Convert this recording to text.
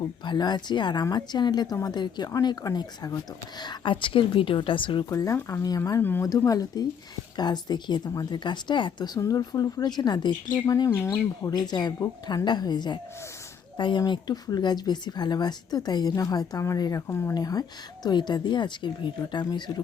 খুব ভালো আছি। আর আমার চ্যানেলে তোমাদেরকে অনেক অনেক স্বাগত। আজকের ভিডিওটা শুরু করলাম আমি আমার মধুমালতী গাছ দেখিয়ে। তোমাদের গাছটা এত সুন্দর ফুল ফুটেছে না, দেখলে মানে মন ভরে যায়, বুক ঠান্ডা হয়ে যায়। তাই আমি একটু ফুল গাছ বেশি ভালোবাসি, তো তাই জন্য হয়তো আমার এরকম মনে হয়। তো এটা দিয়ে আজকের ভিডিওটা আমি শুরু।